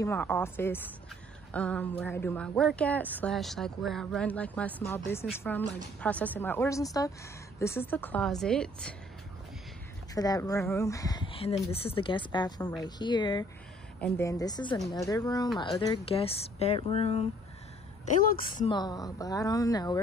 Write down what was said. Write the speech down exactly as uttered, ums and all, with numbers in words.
My office, um, where I do my work at, slash like where I run like my small business from, like processing my orders and stuff. This is the closet for that room, and then this is the guest bathroom right here, and then this is another room, my other guest bedroom. They look small, but I don't know.